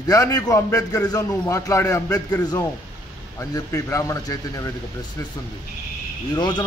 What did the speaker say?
ఇదే నీకు అంబేద్కరిజం, నువ్వు మాట్లాడే అంబేద్కరిజం అని చెప్పి బ్రాహ్మణ చైతన్య వేదిక ప్రశ్నిస్తుంది. ఈ రోజున.